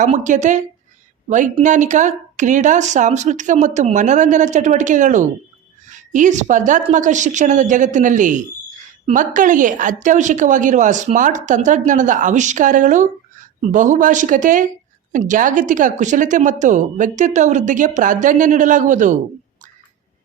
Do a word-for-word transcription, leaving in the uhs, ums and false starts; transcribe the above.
ಪ್ರಾಮುಖ್ಯತೆ, ವೈಜ್ಞಾನಿಕ, ಕ್ರೀಡಾ, ಸಾಂಸ್ಕೃತಿಕ ಮತ್ತು ಮನರಂಜನಾ ಚಟುವಟಿಕೆಗಳು. ಈ ಸ್ಪರ್ಧಾತ್ಮಕ ಶಿಕ್ಷಣದ ಜಗತ್ತಿನಲ್ಲಿ ಮಕ್ಕಳಿಗೆ ಅತ್ಯವಶ್ಯಕವಾಗಿರುವ ಸ್ಮಾರ್ಟ್ ತಂತ್ರಜ್ಞಾನದ ಆವಿಷ್ಕಾರಗಳು, ಬಹುಭಾಷಿಕತೆ, ಜಾಗತಿಕ ಕುಶಲತೆ ಮತ್ತು ವ್ಯಕ್ತಿತ್ವ ವೃದ್ಧಿಗೆ ಪ್ರಾಧಾನ್ಯ ನೀಡಲಾಗುವುದು.